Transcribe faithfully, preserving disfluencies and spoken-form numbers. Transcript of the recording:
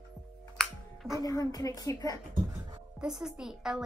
I know I'm gonna keep it. This is the L